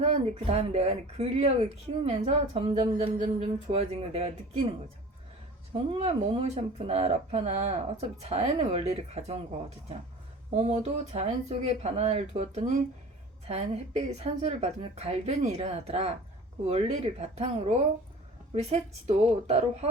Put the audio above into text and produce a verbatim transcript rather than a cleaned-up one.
이제 그 다음에 내가 근력을 키우면서 점점 점점 점 좋아진 걸 내가 느끼는 거죠. 정말 모모 샴푸나 라파나 어차피 자연의 원리를 가져온 거거든요. 모모도 자연 속에 바나나를 두었더니 자연 햇빛 산소를 받으면 갈변이 일어나더라. 그 원리를 바탕으로 우리 새치도 따로 화.